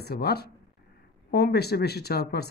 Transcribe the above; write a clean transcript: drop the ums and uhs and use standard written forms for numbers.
var. 15 ile 5'i çarparsak